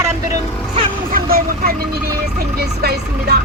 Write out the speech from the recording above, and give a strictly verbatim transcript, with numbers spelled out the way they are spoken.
사람들은 상상도 못하는 일이 생길 수가 있습니다.